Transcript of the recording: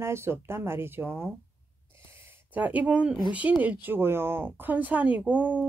수 없단 말이죠. 자, 이분 무신일주고요. 큰 산이고